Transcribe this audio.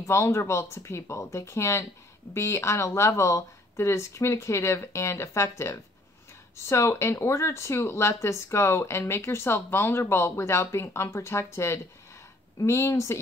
Vulnerable to people. They can't be on a level that is communicative and effective. So in order to let this go and make yourself vulnerable without being unprotected means that